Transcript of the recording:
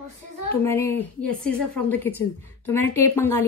तो मैंने ये scissor from the kitchen, तो मैंने टेप मंगा ली।